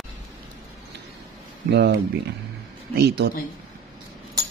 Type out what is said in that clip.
Grabe. Ay, itot. Ay.